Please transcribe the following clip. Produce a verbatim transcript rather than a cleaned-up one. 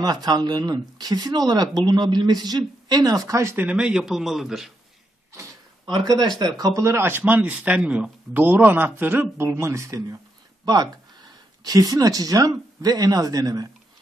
Anahtarlarının kesin olarak bulunabilmesi için en az kaç deneme yapılmalıdır? Arkadaşlar kapıları açman istenmiyor. Doğru anahtarı bulman isteniyor. Bak, kesin açacağım ve en az deneme.